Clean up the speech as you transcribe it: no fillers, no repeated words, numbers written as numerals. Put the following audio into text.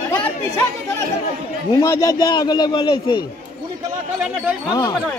घुमा जाए अगले बगले से। हाँ।